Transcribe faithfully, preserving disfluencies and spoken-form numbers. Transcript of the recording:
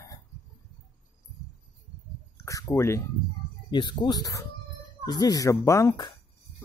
К школе искусств. Здесь же банк.